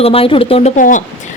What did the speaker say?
സുഖമായിട്ട് ഉടുത്തോണ്ട് പോവാം.